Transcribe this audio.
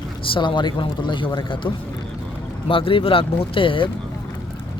আসসালামু আলাইকুম রহমতুল্লাহি বারাকাতু। মাগরিবের আগ মুহূর্তে।